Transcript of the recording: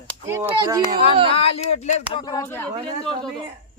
એટલે આ ના આલ્યું એટલે જ કોકરા થયા. અને તમે.